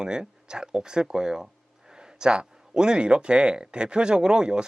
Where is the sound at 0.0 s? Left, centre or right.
Centre.